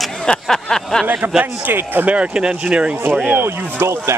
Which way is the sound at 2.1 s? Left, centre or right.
Right.